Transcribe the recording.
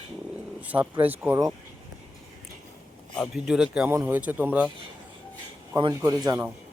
Subscribe করো। আর ভিডিওটা কেমন হয়েছে তোমরা কমেন্ট করে জানাও।